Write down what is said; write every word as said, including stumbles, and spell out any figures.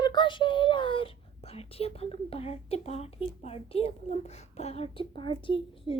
Harika şeyler. Parti yapalım, parti parti parti yapalım. Parti parti.